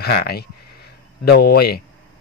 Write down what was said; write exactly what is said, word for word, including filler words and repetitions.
หาย โดย